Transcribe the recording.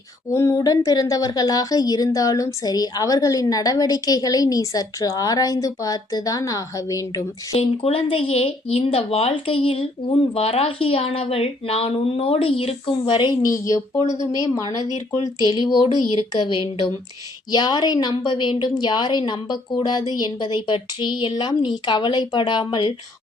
உன் உடன் பிறந்தவர்களாக இருந்தாலும் சரி, அவர்களின் நடவடிக்கைகளை நீ சற்று ஆராய்ந்து பார்த்துதான் ஆக வேண்டும். என் குழந்தையே, இந்த வாழ்க்கையில் உன் வராகியானவள் நான் உன்னோடு இருக்கும் வரை நீ எப்பொழுதுமே மனதிற்குள் தெளிவோடு இருக்க வேண்டும். யாரை நம்ப வேண்டும், யாரை நம்பக்கூடாது என்பதை பற்றி எல்லாம் நீ கவலைப்படாமல்.